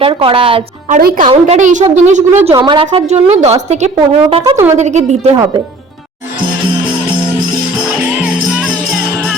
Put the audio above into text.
করা আছে। আর ওই কাউন্টারে এইসব জিনিসগুলো জমা রাখার জন্য 10 থেকে 15 টাকা তোমাদেরকে দিতে হবে।